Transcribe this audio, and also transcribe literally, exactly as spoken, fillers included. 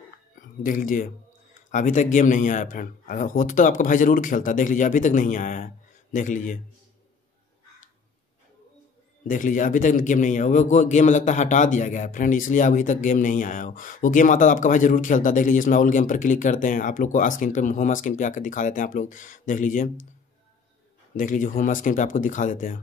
देख लीजिए अभी तक गेम नहीं आया फ्रेंड। अगर होता तो आपका भाई ज़रूर खेलता। देख लीजिए अभी तक नहीं आया है। देख लीजिए देख लीजिए अभी तक गेम नहीं आया। वो गेम लगता है हटा दिया गया है फ्रेंड, इसलिए अभी तक गेम नहीं आया हो। वो गेम आता तो आपका भाई जरूर खेलता। देख लीजिए इसमें ऑल गेम पर क्लिक करते हैं, आप लोग को स्क्रीन पे होम स्क्रीन पे आकर दिखा देते हैं। आप लोग देख लीजिए देख लीजिए होम स्क्रीन पे आपको दिखा देते हैं।